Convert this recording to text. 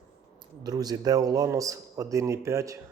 Друзі, Daewoo Lanos 1.5.